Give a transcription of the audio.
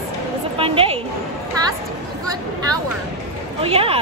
It was a fun day. Past a good hour. Oh yeah.